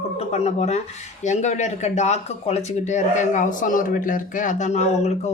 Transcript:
புட்டு பண்ண போகிறேன். எங்கள் வீட்டில் இருக்க டாக்கு குலைச்சிக்கிட்டே இருக்குது. எங்கள் ஹவுஸ் ஓனர் வீட்டில் இருக்குது. அதை நான் உங்களுக்கு.